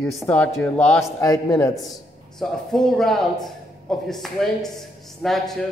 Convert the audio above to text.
You start your last 8 minutes. So a full round of your swings, snatches.